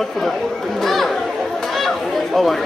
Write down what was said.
Oh my.